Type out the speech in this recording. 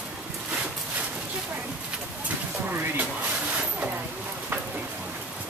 481.